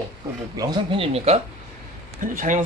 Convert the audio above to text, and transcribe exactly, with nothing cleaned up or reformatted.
뭐 영상 편집입니까? 편집 장영석.